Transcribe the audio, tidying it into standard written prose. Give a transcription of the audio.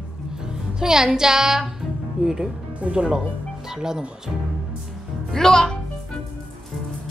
송이 앉아. 왜 이래? 뭐 달라고? 달라는 거죠. 일로 와.